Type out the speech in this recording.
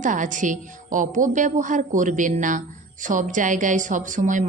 আছে, অপব্যবহার করবেন না। সব জায়গায় সব সময়।